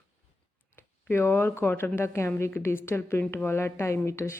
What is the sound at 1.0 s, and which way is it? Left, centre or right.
A woman's voice, left.